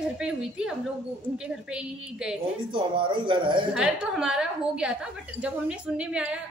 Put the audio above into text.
घर पे हुई थी, हम लोग उनके घर पे ही गए थे। वो भी तो हमारा ही घर है। घर तो हमारा हो गया था, बट जब हमने सुनने में आया।